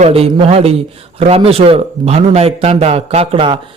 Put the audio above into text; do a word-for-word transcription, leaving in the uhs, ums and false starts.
Mohadi, Rameshwar, भानुनायक Tanda, Kakada.